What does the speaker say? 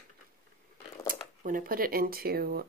When I put it into